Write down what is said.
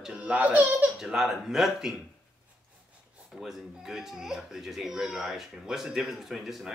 Gelada, nothing. It wasn't good to me. I could have just ate regular ice cream. What's the difference between this and